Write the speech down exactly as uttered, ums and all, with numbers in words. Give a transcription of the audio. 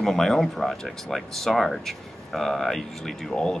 Some of my own projects, like Sarge, uh, I usually do all of